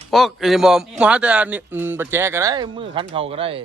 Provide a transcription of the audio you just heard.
โอ้ยนี่บ่มาหาแต่อันนี้ประแจก็ได้มือขันเข่าก็ได้